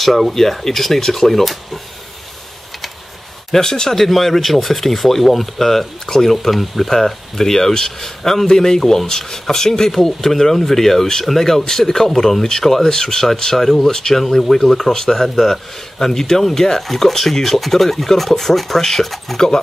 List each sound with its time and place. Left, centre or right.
0.0 s speech: centre
3.5 s speech: centre
3.9 s speech: centre
6.0 s speech: centre
6.3 s speech: centre
8.5 s speech: centre